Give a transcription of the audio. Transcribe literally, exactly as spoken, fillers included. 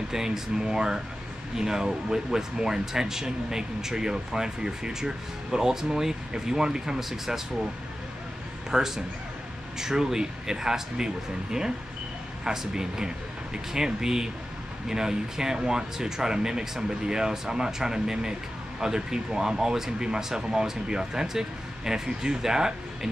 Things more, you know, with, with more intention, making sure you have a plan for your future. But ultimately, if you want to become a successful person, truly, it has to be within here, has to be in here. It can't be, you know, you can't want to try to mimic somebody else. I'm not trying to mimic other people. I'm always gonna be myself. I'm always gonna be authentic. And if you do that and